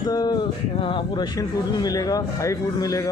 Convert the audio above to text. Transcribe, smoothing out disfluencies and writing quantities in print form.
तो आपको Russian food भी मिलेगा, थाई फूड मिलेगा।